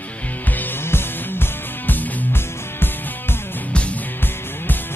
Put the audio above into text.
(no speech)